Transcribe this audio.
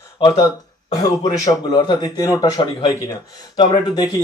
অর্থাৎ উপরের সবগুলো, অর্থাৎ এই তেনোটা সঠিক হয় কিনা। তো আমরা একটু দেখি।